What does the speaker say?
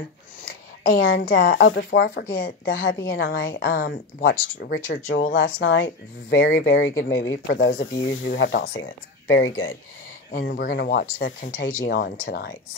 And, oh, before I forget, the hubby and I watched Richard Jewell last night. Very, very good movie for those of you who have not seen it. It's very good. And we're going to watch The Contagion tonight.